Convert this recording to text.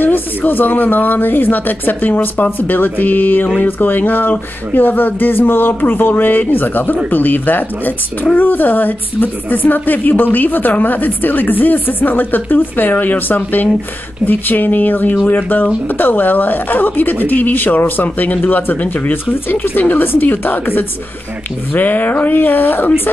This just goes on and on, and he's not accepting responsibility, and he was going, oh, you have a dismal approval rate. And he's like, I don't believe that. It's true, though. It's not if you believe it or not, it still exists. It's not like the Tooth Fairy or something. Dick Cheney, you weirdo. But oh well, I hope you get the TV show or something and do lots of interviews, because it's interesting to listen to you talk, because it's very unsettling.